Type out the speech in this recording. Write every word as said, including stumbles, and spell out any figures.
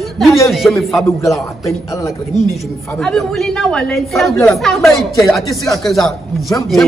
Ni nin ye joint min fa bɛ wuli la, a bɛɛ ni Ala la kɛlɛ. Ni nin ye joint min fa bɛ wuli la. A bɛ wuli na walayi. Fa bɛ wuli la. I b'a ye cɛ, a tɛ se ka kɛ sa. Joint joint.